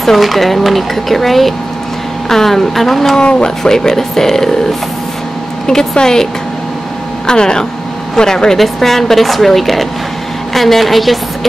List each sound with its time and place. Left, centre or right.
0.0 s speech: centre
3.2 s speech: left
3.4 s speech: centre
5.7 s speech: centre
7.2 s speech: centre
8.5 s speech: centre